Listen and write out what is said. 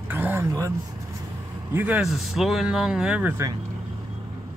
Come on, bud. You guys are slowing down everything.